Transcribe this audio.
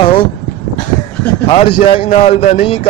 آہو۔ ہر شے نال دا نہیں۔